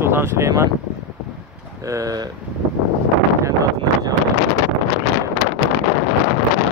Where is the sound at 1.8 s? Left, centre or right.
Right.